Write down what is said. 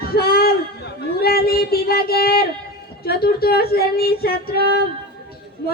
আতফাল নুরানি বিভাগের চতুর্থ শ্রেণীর ছাত্র।